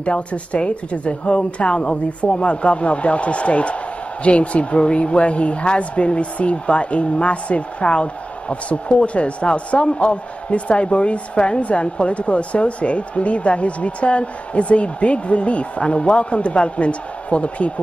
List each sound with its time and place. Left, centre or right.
0.0 s a woman's voice: left